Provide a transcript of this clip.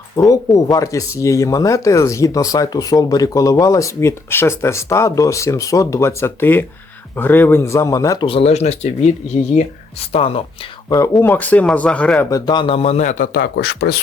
Року вартість цієї монети, згідно сайту Солбері, коливалась від 600 до 720 гривень за монету, в залежності від її стану. У Максима Загреби дана монета також присутня.